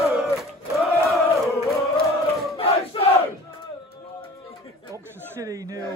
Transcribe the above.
Oxford City 0.